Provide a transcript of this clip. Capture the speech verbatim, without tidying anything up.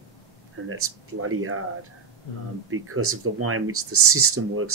And that's bloody hard um, because of the way in which the system works.